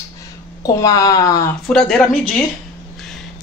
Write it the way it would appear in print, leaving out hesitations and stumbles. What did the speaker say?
Com a furadeira medir.